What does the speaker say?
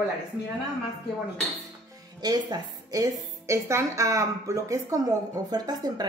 Mira nada más qué bonitas. Estas están lo que es como ofertas tempranas.